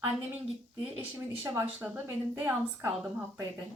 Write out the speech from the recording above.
Annemin gittiği, eşimin işe başladığı, benim de yalnız kaldığım haftaya denk.